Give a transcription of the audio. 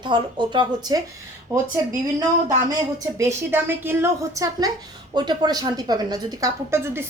তাহলে ওটা হচ্ছে হচ্ছে বিভিন্ন দামে হচ্ছে, বেশি দামে কিনলেও হচ্ছে আপনি ওইটা পরে শান্তি পাবেন না। যদি কাপড়টা যদি